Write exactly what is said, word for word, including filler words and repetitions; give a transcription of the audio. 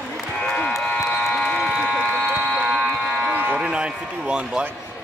forty-nine fifty-one, black.